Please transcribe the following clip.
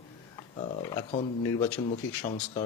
এখন নির্বাচনমুখী সংস্কার।